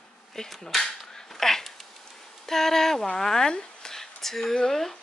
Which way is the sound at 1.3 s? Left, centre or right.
Centre.